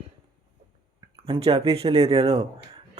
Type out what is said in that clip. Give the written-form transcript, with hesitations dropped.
మంచి అఫీషియల్ ఏరియాలో.